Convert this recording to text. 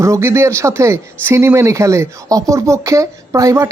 রোগীদের সাথে সিনেমেনি খেলে, অপরপক্ষে প্রাইভেট।